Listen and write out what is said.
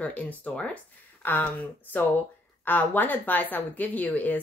In stores. So one advice I would give you is